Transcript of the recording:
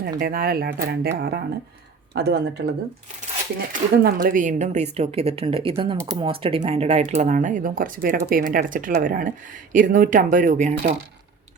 24 അല്ല കേട്ടോ, 26 ആണ് അത് വന്നിട്ടുള്ളത്. പിന്നെ ഇതും നമ്മൾ വീണ്ടും റീസ്റ്റോക്ക് ചെയ്തിട്ടുണ്ട്. ഇതും നമുക്ക് മോസ്റ്റ് ഡിമാൻഡഡ് ആയിട്ടുള്ളതാണ്. ഇതും കുറച്ച് പേരൊക്കെ പേയ്മെൻറ്റ് അടച്ചിട്ടുള്ളവരാണ്. 250 രൂപയാണ് കേട്ടോ.